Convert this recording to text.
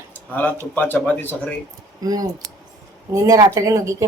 ಹಾಲ, ತುಪ್ಪ, ಚಪಾತಿ, ಸಕ್ಕರೆ. ನಿನ್ನೆ ರಾತ್ರಿ ನುಗ್ಗಿಕಾಯಿ.